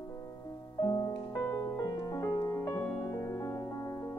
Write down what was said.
(no speech)